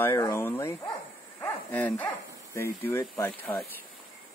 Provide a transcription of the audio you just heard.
Fire only, and they do it by touch.